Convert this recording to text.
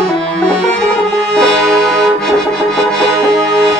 (no speech)